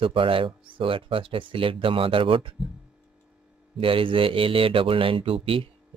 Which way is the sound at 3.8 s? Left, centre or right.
Right.